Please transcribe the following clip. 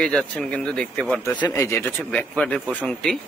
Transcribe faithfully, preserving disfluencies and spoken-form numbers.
পেয়ে যাচ্ছেন কিন্তু, দেখতে পারতেছেন। এই যে এটা হচ্ছে ব্যাক পার্টের পোর্শনটি।